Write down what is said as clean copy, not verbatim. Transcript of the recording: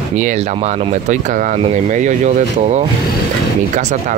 Mierda, mano, me estoy cagando en el medio yo de todo. Mi casa está.